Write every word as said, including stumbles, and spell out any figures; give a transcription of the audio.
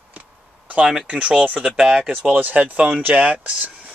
Climate control for the back, as well as headphone jacks.